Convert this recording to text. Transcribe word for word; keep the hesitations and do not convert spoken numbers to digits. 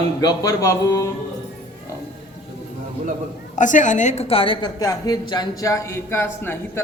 गब्बर बाबू. असे अनेक कार्यकर्ते आहेत ज्यांच्या एकाच नाही तर.